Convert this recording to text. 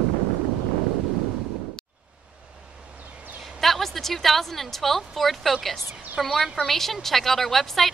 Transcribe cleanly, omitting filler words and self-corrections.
That was the 2012 Ford Focus. For more information, check out our website.